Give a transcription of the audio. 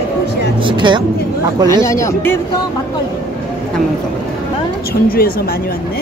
식혜요? 막걸리? 아니요. 이제부터 막걸리. 3월. 아, 전주에서 많이 왔네.